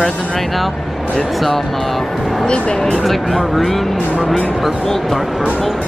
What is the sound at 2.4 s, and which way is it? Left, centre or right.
Speech, left.